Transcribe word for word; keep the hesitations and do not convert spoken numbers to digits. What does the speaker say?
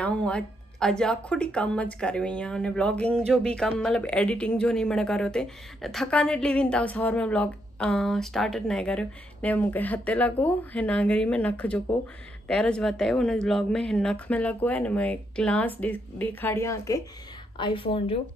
आउं अॼु आखो ॾींहुं कम ज करे वई आहियां अने व्लॉगिंग जो बि कम, मतिलबु एडिटिंग जो नहीं मणे करियो ते थकान एटली वींदी त सवार में व्लॉग स्टार्ट ज न करियो। ने मूंखे हथे लॻो हिन आंगरी में नख जेको तैर ज वतायो हुन व्लॉग में, हिन नख में लॻो आहे। ने मैं ग्लास ॾेखारियां के आईफोन जो।